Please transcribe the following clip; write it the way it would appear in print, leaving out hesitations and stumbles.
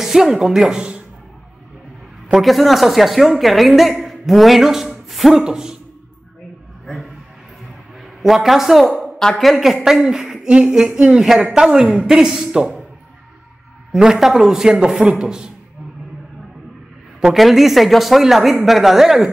Con Dios. Porque es una asociación que rinde buenos frutos. ¿O acaso aquel que está injertado en Cristo no está produciendo frutos? Porque Él dice: yo soy la vid verdadera y